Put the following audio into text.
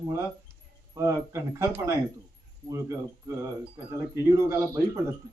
मुळं कणखरपणा येतो, कशाला किडी रोगाला बळी पडत नाही.